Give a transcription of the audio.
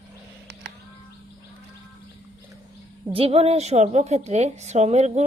জীবনের সর্বক্ষেত্রে শ্রমের।